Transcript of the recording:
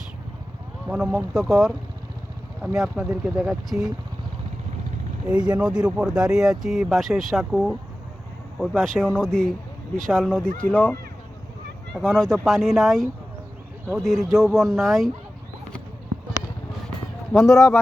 মনোমুগ্ধকর। আমি আপনাদেরকে দেখাচ্ছি, এই যে নদীর উপর দাঁড়িয়ে আছি, বাঁশের সাঁকো, ওই পাশেও নদী, বিশাল নদী ছিল, এখন হয়তো পানি নাই, নদীর যৌবন নাই। বন্ধুরা।